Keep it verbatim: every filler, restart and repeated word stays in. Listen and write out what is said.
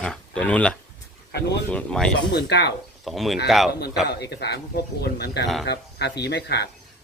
อ่ะตัวนู้นล่ะ คันนู้น ตัวไม้ สองหมื่นเก้า สองหมื่นเก้า สองหมื่นเก้าเอกสารครบโอนเหมือนกันครับ ภาษีไม่ขาด